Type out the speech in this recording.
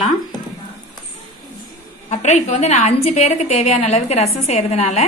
அப்புறம் இப்போ வந்து நான் 5 பேருக்கு தேவையான அளவுக்கு ரசம் செய்யறதுனால